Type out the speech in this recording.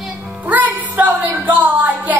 Brimstone and gall I get.